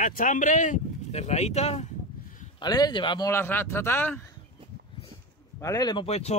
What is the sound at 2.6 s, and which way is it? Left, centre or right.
Speech, left.